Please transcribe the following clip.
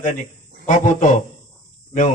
అని కోపంతో మేము.